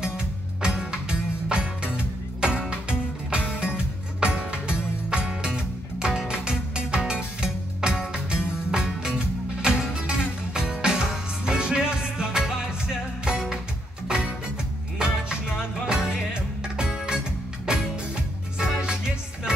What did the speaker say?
Слушай, оставайся, ночь на дворе. Знаешь, есть.